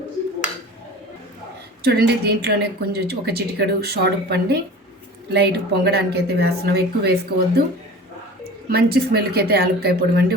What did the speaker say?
చూడండి, దీంట్లోనే కొంచెం ఒక చిటికెడు షాడుప్పు అండి. లైట్ పొంగడానికి అయితే వేస్తున్నాం, ఎక్కువ వేసుకోవద్దు. మంచి స్మెల్కి అయితే యాలక్కాయ పొడి అండి.